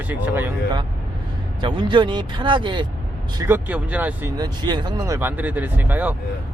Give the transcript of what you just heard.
제가 영니까. 자, 운전이 편하게 즐겁게 운전할 수 있는 주행 성능을 만들어 드렸으니까요. 예.